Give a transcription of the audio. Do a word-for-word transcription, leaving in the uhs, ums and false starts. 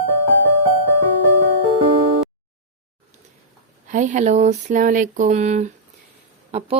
Hi, hello, അസ്സലാമു അലൈക്കും. അപ്പോൾ.